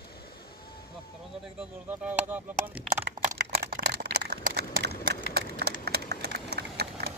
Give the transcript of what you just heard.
चला, सर्वांसाठी एकदा जोरदार टाळ्या वाजवा आपला पण.